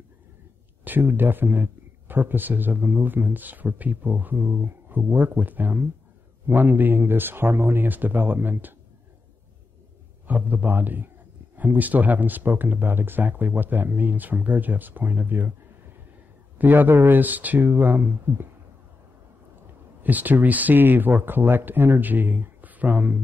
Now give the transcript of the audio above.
Two definite purposes of the movements for people who work with them. One being this harmonious development of the body. And we still haven't spoken about exactly what that means from Gurdjieff's point of view. The other is to receive or collect energy from